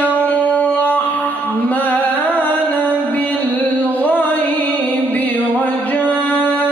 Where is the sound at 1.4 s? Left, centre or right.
Left.